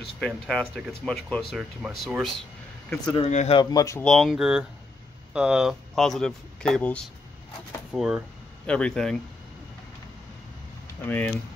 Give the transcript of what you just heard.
Is fantastic. It's much closer to my source, considering I have much longer positive cables for everything. I mean,